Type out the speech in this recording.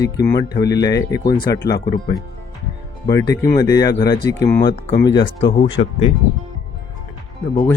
किंमत ठेवलेली आहे 59 लाख रुपये. बैठकीमध्ये या घराची किंमत कमी जास्त होऊ शकते. तर बघू.